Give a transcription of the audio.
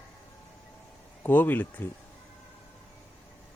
கோவிலுக்கு.